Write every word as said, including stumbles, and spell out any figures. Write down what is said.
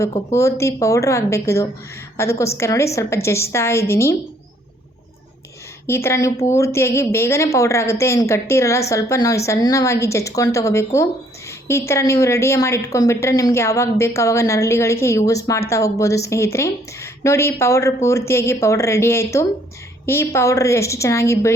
ಪೂರ್ತಿ ಪೌಡ್ರ್ ಆಗಬೇಕಿದು. ಅದಕ್ಕೋಸ್ಕರ ನೋಡಿ ಸ್ವಲ್ಪ ಜಜ್ತಾ ಇದ್ದೀನಿ. ಈ ಥರ ನೀವು ಪೂರ್ತಿಯಾಗಿ ಬೇಗನೆ ಪೌಡ್ರ್ ಆಗುತ್ತೆ, ಏನು ಗಟ್ಟಿ ಇರೋಲ್ಲ. ಸ್ವಲ್ಪ ನಾವು ಸಣ್ಣವಾಗಿ ಜಜ್ಕೊಂಡು ತೊಗೋಬೇಕು. ಈ ಥರ ನೀವು ರೆಡಿ ಮಾಡಿ ಇಟ್ಕೊಂಡ್ಬಿಟ್ರೆ ನಿಮಗೆ ಯಾವಾಗ ಬೇಕು ಆವಾಗ ನರಳಿಗಳಿಗೆ ಯೂಸ್ ಮಾಡ್ತಾ ಹೋಗ್ಬೋದು ಸ್ನೇಹಿತರೆ. ನೋಡಿ, ಪೌಡ್ರ್ ಪೂರ್ತಿಯಾಗಿ ಪೌಡ್ರ್ ರೆಡಿ ಆಯಿತು. ಈ ಪೌಡ್ರ್ ಎಷ್ಟು ಚೆನ್ನಾಗಿ ಬಿಳಿ.